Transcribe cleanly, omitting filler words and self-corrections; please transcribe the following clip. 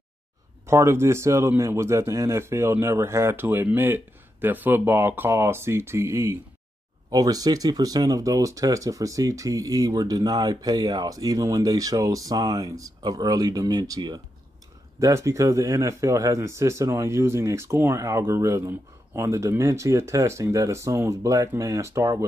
Part of this settlement was that the NFL never had to admit that football caused CTE. Over 60% of those tested for CTE were denied payouts, even when they showed signs of early dementia. That's because the NFL has insisted on using a scoring algorithm on the dementia testing that assumes black men start with